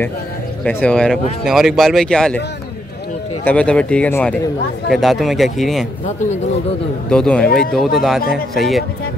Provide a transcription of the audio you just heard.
पैसे वगैरह पूछते हैं। और इकबाल भाई क्या हाल है? तबीयत ठीक है तुम्हारी? क्या दांतों में क्या खीरी हैं? दांतों में दोनों दो दो। दो दो हैं भाई, दो दो दांत हैं, सही है।